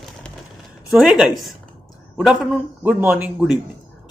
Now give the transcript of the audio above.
So hey guys, good afternoon, good morning, good evening.